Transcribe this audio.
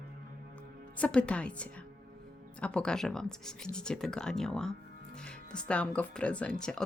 Zapytajcie, a pokażę Wam coś. Widzicie tego anioła? Dostałam go w prezencie.